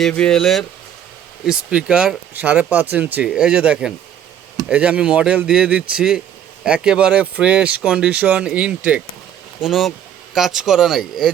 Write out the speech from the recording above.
JBL এর speaker 5.5 ইঞ্চি। এই যে দেখেন, এই যে আমি মডেল দিয়ে দিচ্ছি, একেবারে fresh condition, intact, কোনো কাজ করা নাই। এই।